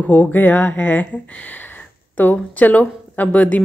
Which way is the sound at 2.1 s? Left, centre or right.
Left.